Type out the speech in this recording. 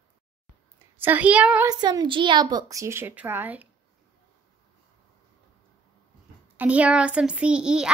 So here are some GL books you should try. And here are some CEL.